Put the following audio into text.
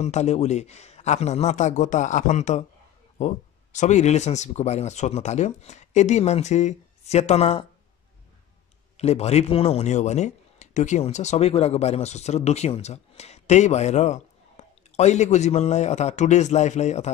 थाल्यो। उसले आफ्ना नाता गोता आफन्त हो सबै रिलेसनसिपको बारेमा सोच्न थाल्यो। यदि मान्छे चेतनाले भरिपूर्ण हुने हो भने त्यो के हुन्छ, सबै कुराको बारेमा सोच्छ र दुखी हुन्छ। त्यही भएर अहिलेको जीवनलाई अथवा टुडेज लाइफलाई अथवा।